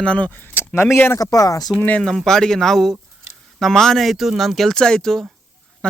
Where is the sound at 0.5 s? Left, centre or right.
Left.